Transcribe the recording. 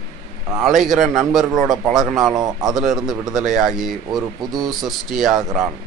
அலைகிற நண்பர்களோட பழகினாலும் அதிலிருந்து விடுதலையாகி ஒரு புது சிருஷ்டியாகிறான்.